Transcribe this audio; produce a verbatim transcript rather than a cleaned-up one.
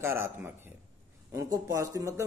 नकारात्मक है, उनको पॉजिटिव मतलब।